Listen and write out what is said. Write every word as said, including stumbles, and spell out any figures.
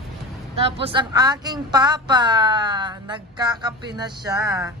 Tapos ang aking papa, nagkakape na siya.